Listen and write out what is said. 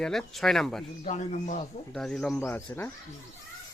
6 number. দাঁড়ি নম্বর আছে। দাড়ি লম্বা আছে না?